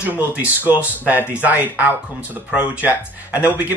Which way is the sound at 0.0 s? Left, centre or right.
Right.